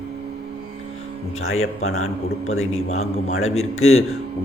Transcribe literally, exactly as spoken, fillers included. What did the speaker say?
உன் சாயப்பா நான் கொடுப்பதை நீ வாங்கும் அளவிற்கு.